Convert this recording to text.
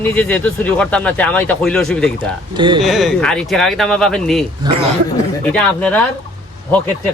নিজে যেহেতু চুরি করতাম না, তে আমার এটা কইলে অসুবিধা কিতা? আর এই টাকা কিতা আমার বাপের নি? এটা আপনার হকের টাকা।